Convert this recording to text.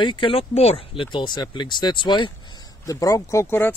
Make a lot more little saplings. That's why the brown coconut.